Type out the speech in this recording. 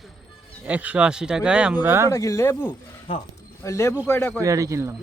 180 টাকায় আমরা কি লেবু? হ্যাঁ, লেবু কয়টা? পেয়ারি কিনলাম।